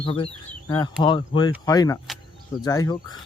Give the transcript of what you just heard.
হয় না। তো যাই হোক।